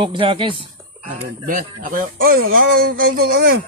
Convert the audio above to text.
Sa akis. Be, ako. Oy, nagkakakauto ano.